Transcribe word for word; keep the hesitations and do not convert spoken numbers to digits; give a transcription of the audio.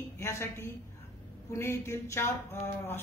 ह्यासाठी पुणे येथील चार.